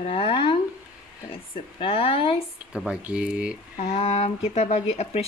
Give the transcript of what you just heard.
Orang surprise. Kita bagi. Kita bagi.